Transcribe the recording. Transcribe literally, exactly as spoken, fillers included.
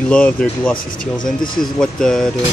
Love their glossy steels, and this is what the, the